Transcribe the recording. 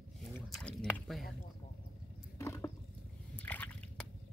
អូសាច់ណែនប៉ែ។